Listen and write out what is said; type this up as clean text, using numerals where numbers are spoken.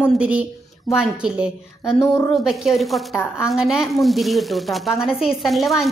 മുന്തിരി വാങ്ങിക്കില്ലേ, 100 രൂപയ്ക്ക് ഒരു കൊട്ട, അങ്ങനെ മുന്തിരി കിട്ടും കേട്ടോ. അപ്പോൾ അങ്ങനെ സീസണിൽ.